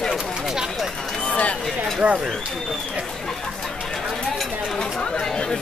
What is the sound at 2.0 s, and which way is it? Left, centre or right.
Speech, right.